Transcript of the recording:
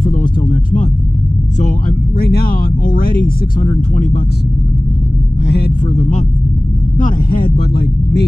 For those till next month. So right now I'm already 620 bucks ahead for the month. Not ahead, but like